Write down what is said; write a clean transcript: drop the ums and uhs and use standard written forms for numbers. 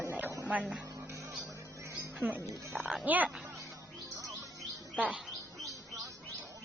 ไหนของมันนะ ทำไมมีตาเนี่ย แต่